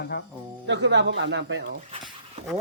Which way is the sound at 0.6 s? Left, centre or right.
Right.